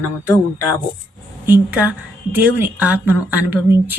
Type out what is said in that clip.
ఉంటావు. ఇంకా దేవుని ఆత్మను అనుభవించి.